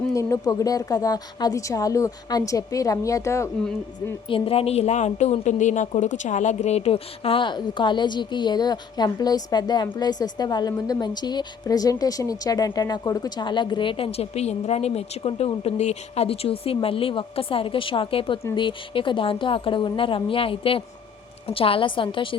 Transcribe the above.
నిన్ను పొగిడారు కదా, అది చాలు అని చెప్పి రమ్యతో ఇంద్రాణి ఇలా అంటూ ఉంటుంది. నా కొడుకు చాలా గ్రేటు, ఆ కాలేజీకి ఏదో ఎంప్లాయీస్ పెద్ద ఎంప్లాయీస్ వస్తే వాళ్ళ ముందు మంచి ప్రజెంటేషన్ ఇచ్చాడంట, నా కొడుకు చాలా గ్రేట్ అని చెప్పి ఇంద్రాణి మెచ్చుకుంటూ ఉంటుంది. అది చూసి మళ్ళీ ఒక్కసారిగా షాక్ అయిపోతుంది. ఇక దాంతో అక్కడ ఉన్న రమ్య అయితే చాలా సంతోషిస్తూ.